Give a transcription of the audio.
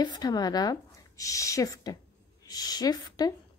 हमारा shift, shift.